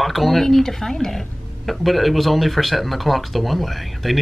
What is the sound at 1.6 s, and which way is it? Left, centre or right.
Speech, centre.